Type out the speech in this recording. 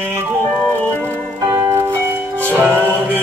조금.